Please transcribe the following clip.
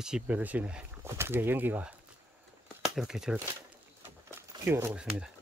집 어르신의 구축의 연기가 이렇게 저렇게 피어오르고 있습니다.